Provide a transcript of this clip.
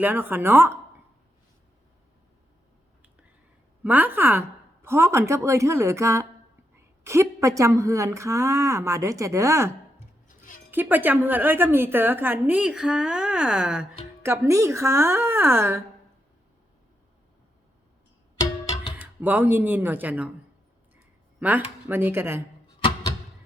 แล้วเนาะค่ะเนาะ มาค่ะ พ้อกันกับเอื้อยเทื่อเหลือกะ คลิปประจำเฮือนค่ะ มาเด้อจ้ะเด้อ คลิปประจำเฮือนเอื้อยก็มีเตอค่ะ นี่ค่ะ กับนี่ค่ะ เว้ายินๆ เนาะจ้ะเนาะ มา วันนี้ก็ได้